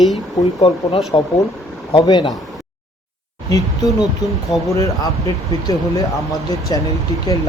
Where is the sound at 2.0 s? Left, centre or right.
Left.